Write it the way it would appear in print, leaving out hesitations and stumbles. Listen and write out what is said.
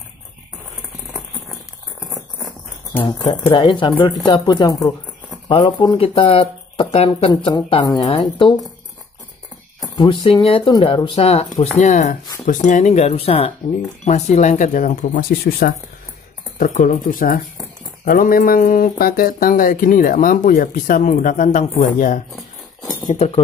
Nah, gerak-gerakin sambil dicabut yang bro. Walaupun kita tekan kenceng tangnya, itu bushingnya itu enggak rusak, busnya ini enggak rusak, ini masih lengket ya Kang Bro, masih susah, tergolong susah. Kalau memang pakai tang kayak gini tidak mampu ya bisa menggunakan tang buaya. Ini tergolong.